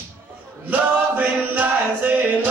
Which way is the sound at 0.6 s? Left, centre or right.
Right.